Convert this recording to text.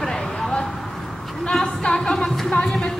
Ale u nás skákal maximálně metr.